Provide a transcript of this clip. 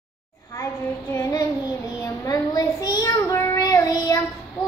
Hydrogen and helium and lithium, beryllium.